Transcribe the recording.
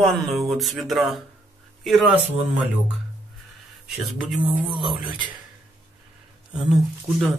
Ванную вот с ведра. И раз, вон малек. Сейчас будем его вылавливать. А ну, куда?